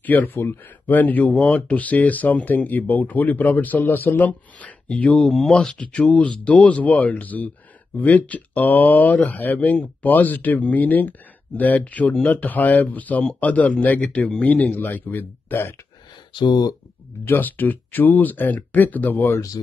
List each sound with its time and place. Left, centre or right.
0.0 s speech: left
5.3 s speech: centre; by 14.0 s left
14.0 s speech: centre
14.4 s speech: left
17.3 s speech: left